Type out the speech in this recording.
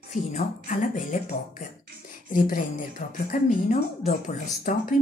Fino alla Belle Époque. Riprende il proprio cammino dopo lo stop in